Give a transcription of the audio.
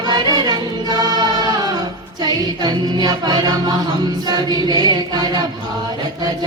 Ranga Chaitanya Paramahamsa ವಿವೇಕರ Bharat.